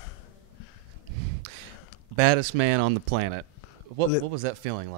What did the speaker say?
Baddest man on the planet. What was that feeling like?